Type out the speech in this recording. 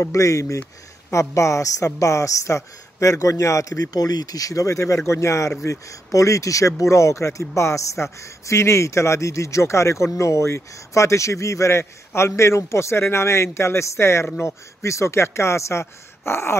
Problemi. Ma basta, basta, vergognatevi politici, dovete vergognarvi, politici e burocrati, basta, finitela di giocare con noi, fateci vivere almeno un po' serenamente all'esterno, visto che a casa